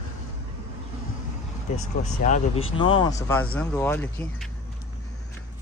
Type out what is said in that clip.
Pescoceado, bicho. Nossa, vazando óleo aqui.